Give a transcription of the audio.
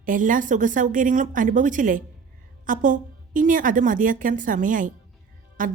എല്ലാ സുഖസൗകര്യങ്ങളും അനുഭവിച്ചില്ലേ? അപ്പോൾ ഇനി അത് മതിയാക്കാൻ സമയമായി.